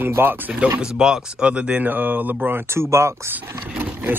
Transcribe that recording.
Box, the dopest box other than the LeBron 2 box. And